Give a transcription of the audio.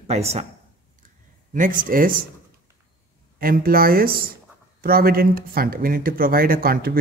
Paisa. Next is Employers Provident Fund. We need to provide a contribution.